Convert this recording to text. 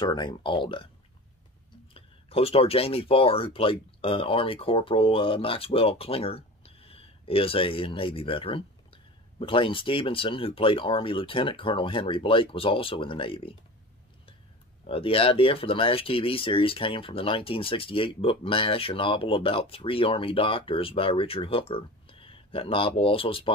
Surname Alda. Co-star Jamie Farr, who played Army Corporal Maxwell Klinger, is a Navy veteran. McLean Stevenson, who played Army Lieutenant Colonel Henry Blake, was also in the Navy. The idea for the MASH TV series came from the 1968 book MASH, a novel about three Army doctors by Richard Hooker. That novel also